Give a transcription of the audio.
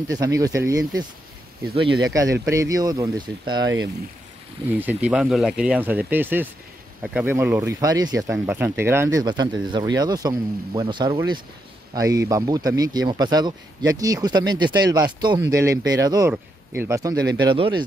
Amigos televidentes, es dueño de acá del predio donde se está incentivando la crianza de peces. Acá vemos los rifares, ya están bastante grandes, bastante desarrollados, son buenos árboles. Hay bambú también que ya hemos pasado. Y aquí justamente está el bastón del emperador. El bastón del emperador es